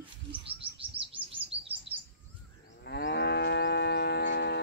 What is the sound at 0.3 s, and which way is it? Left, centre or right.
Chirp, right.